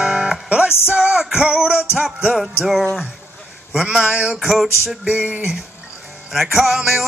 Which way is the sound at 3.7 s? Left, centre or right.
Right.